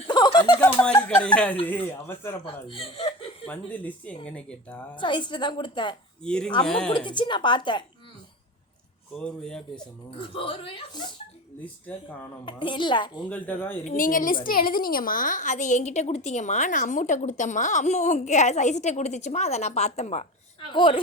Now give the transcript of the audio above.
அந்த மாதிரி கிடையாது, அவசரப்படாதீங்க. வந்து லிஸ்ட் எங்கன்னு கேட்டா சைஸ்ல தான் கொடுத்தேன். இருங்க. அம்மா கொடுத்துச்சு, நான் பார்த்தேன். கோர்வையா பேசணும். லிஸ்ட்டை காணோமா? இல்ல. உங்கள்கிட்ட தான் இருக்கு. நீங்க லிஸ்ட் எழுதுனீங்கம்மா, அதை என்கிட்ட கொடுத்தீங்கம்மா, நான் அம்முட்ட கொடுத்தம்மா, அம்மு உங்க சைஸ்கிட்ட கொடுத்துச்சுமா, அதை நான் பார்த்தேம்மா. கோர்.